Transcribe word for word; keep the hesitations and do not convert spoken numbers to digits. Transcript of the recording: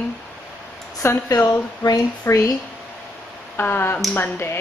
Sun-filled, rain-free uh, Monday.